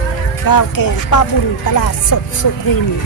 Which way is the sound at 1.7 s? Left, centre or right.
Left.